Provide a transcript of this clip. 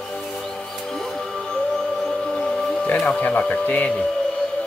เจ๊เอาแครอทจากเจ้ดิ